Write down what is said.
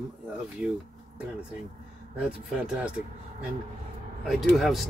of you kind of thing. That's fantastic. And I do have